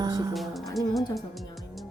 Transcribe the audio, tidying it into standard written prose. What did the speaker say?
보시고 아니면 혼자서 그냥 있는.